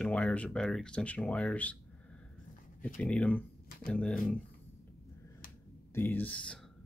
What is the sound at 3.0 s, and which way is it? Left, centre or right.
Speech, centre.